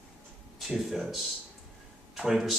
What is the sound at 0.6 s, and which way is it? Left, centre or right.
Speech, centre.